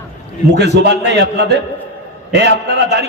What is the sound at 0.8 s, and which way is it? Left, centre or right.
A man's voice, right.